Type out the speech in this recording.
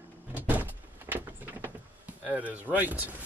That is right.